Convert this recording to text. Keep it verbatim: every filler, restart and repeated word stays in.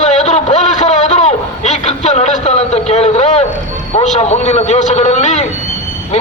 ಎದುರು, ಪೊಲೀಸರ ಎದುರು ಈ ಕೃತ್ಯ ನಡೆಸ್ತಾನಂತ ಕೇಳಿದ್ರೆ, ಬಹುಶಃ ಮುಂದಿನ ದಿವಸಗಳಲ್ಲಿ.